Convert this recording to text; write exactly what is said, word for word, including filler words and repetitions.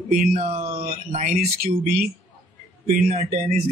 Pin uh, nine is Q B, pin uh, ten is.